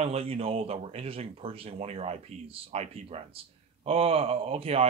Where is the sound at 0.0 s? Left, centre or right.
Right.